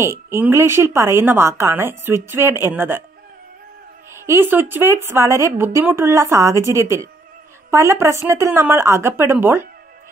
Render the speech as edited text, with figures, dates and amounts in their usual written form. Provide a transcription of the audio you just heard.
ഇംഗ്ലീഷിൽ പറയുന്ന വാക്കാണ് സ്വിച്ച് വേർഡ് എന്നത്. ഈ സ്വിച്ച് വേർഡ്സ് വളരെ ബുദ്ധിമുട്ടുള്ള സാഹചര്യത്തിൽ പല പ്രശ്നത്തിൽ നമ്മൾ അകപ്പെടുമ്പോൾ